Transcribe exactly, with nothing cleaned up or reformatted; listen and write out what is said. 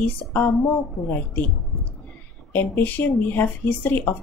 Are more pruritic. And patient we have history of